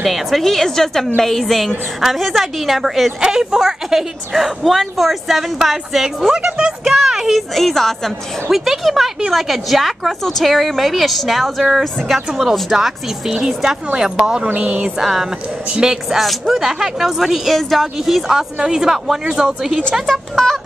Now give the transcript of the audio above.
Dance, but he is just amazing. His ID number is A4814756. Look at this guy. He's awesome. We think he might be like a Jack Russell Terrier, maybe a Schnauzer. Got some little doxy feet. He's definitely a Baldwinese mix of who the heck knows what he is, doggy. He's awesome though. He's about 1 year old, so he's just a pup.